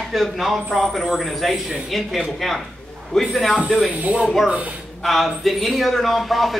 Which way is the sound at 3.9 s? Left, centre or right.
Right.